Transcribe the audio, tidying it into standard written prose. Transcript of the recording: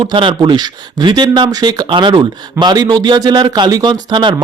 থানার পুলিশ। ধৃতের নাম শেখ আনারুল, বাড়ি নদিয়া জেলার কালীগঞ্জ থানার।